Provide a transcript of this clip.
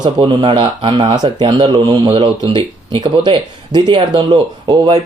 మోసపోనున్నాడా అన్న ఆసక్తి అందరిలోనూ మొదలవుతుంది. ఇకపోతే ద్వితీయార్థంలో ఓవైపు